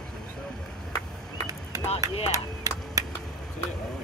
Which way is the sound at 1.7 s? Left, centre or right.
Right.